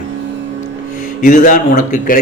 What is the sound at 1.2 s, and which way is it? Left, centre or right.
A man's voice, left.